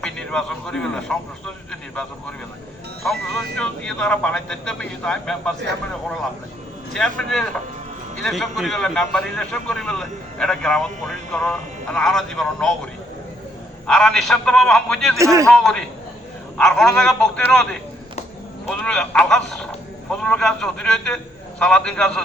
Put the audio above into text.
নির্বাচন গরি ফেলে, সংসদ সদস্য নির্বাচন গরি ফেলে। সংসদ সদস্য দিয়ে তারা বানাইতে পারতে, মেম্বার চেয়ারম্যানের কোনো লাভ নাই। চেয়ারম্যানের ইলেকশন গরি ফেলে, মেম্বার ইলেকশন গরি ফেলে, এটা গ্রামত পলিটিক্স গরন, আর আঁরা জীবনত ন গরি। আঁরা নিঃস্বার্থভাবে হাম গইজ্জি, জীবনত ন গরি। আর কোনো জায়গায় বক্তৃতা ন দি। আলহাজ ফজলুল কাদের চৌধুরী হইতে সালাউদ্দিন খান।